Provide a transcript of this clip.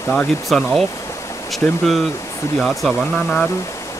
Da gibt es dann auch Stempel für die Harzer Wandernadel.